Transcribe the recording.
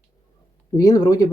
Він вроді.